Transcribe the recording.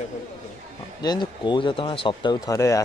ଯେମିତି କହୁଛ ତମେ ସପ୍ତାହକୁ ଥରେ।